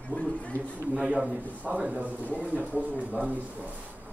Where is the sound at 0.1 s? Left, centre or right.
Left.